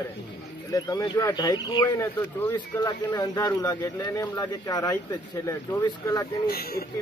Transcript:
એટલે તમે જો આ ઢાંક્યું હોય ને તો 24 કલાક એને અંધારું લાગે, એટલે એને એમ લાગે કે આ રાત જ છે, એટલે 24 કલાક એની.